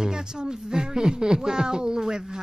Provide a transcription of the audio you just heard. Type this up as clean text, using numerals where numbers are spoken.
Get on very well with her.